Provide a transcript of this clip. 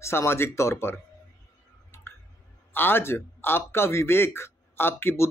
सामाजिक तौर पर। आज आपका विवेक, आपकी बुद्धि।